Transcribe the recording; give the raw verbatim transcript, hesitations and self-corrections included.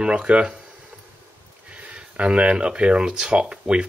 Rocker. And then up here on the top we've